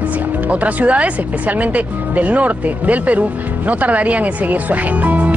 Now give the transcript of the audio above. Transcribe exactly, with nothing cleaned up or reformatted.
Otras ciudades, especialmente del norte del Perú, no tardarían en seguir su ejemplo.